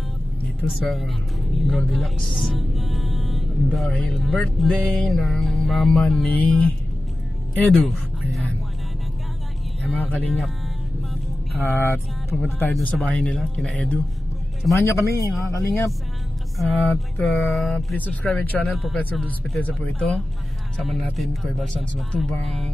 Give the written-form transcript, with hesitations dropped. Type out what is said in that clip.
Dito sa Goldilocks. Dahil birthday ng mama ni Edu. Ayan. Ayan mga kalingap. At pupunta tayo dun sa bahay nila, kina Edu. Samahan nyo kami mga kalingap. At please subscribe my channel, Professor Luz Peteza po ito. Sama natin Kuya Val Santos Matubang.